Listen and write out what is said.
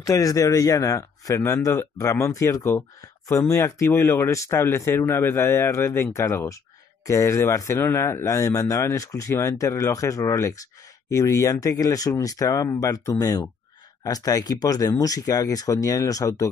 Productores de Orellana, Fernando Ramón Cierco, fue muy activo y logró establecer una verdadera red de encargos, que desde Barcelona la demandaban exclusivamente relojes Rolex y brillante que le suministraban Bartumeu, hasta equipos de música que escondían en los